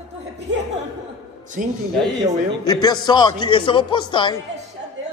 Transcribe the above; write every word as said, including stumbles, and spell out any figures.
Eu tô arrepiando. Você entendeu o que é o eu? E pessoal, aqui, esse eu vou postar, hein? Deixa Deus.